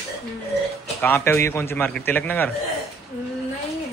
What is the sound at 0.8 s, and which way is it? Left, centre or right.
A man's voice, centre.